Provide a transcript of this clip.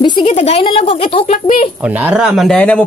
Bisige, tagay na lang kog 8 o'clock, bi. O nara, man na mo.